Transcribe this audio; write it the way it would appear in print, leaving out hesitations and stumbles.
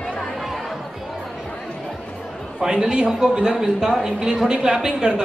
Finally हमको winner मिलता, इनके लिए थोड़ी क्लैपिंग करता।